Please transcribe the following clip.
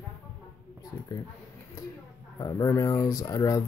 Secret. Mermails, I'd rather.